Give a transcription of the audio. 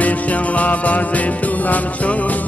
ရှင်လာပါစေသူလာမချိုး။